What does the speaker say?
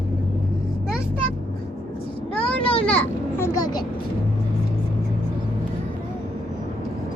No, stop. No, no, no. I'm gonna get.